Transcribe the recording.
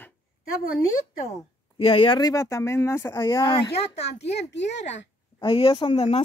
Está bonito. Y allá arriba también nace, allá. Allá también, viera. Ahí es donde nace.